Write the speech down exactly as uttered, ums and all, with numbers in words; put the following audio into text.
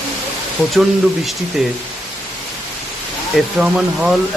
প্রচণ্ড বৃষ্টিতে এফ রহমান হল।